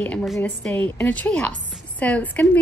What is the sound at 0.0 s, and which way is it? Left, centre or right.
A woman's voice, centre.